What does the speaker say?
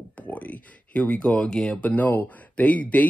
Boy, here we go again. But no, they